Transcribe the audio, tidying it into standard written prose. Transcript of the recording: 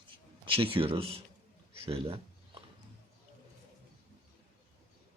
Çekiyoruz. Şöyle.